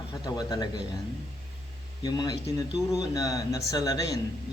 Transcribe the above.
Nakakatawa talaga yan. Yung mga itinuturo na salarin.